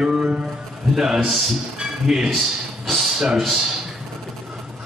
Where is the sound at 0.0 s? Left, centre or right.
Right.